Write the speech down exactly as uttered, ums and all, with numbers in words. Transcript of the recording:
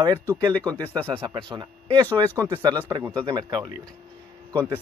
A ver, ¿tú qué le contestas a esa persona? Eso es contestar las preguntas de Mercado Libre. Contestar.